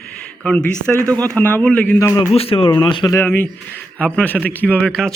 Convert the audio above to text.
কারণ বিস্তারিত কথা না বললে কিন্তু আমরা বুঝতে পারবো না আসলে আমি আপনার সাথে কিভাবে কাজ।